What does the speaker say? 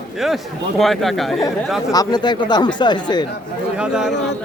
কয় টাকা? আপনি তো একটা দাম চাইছেন। 2000।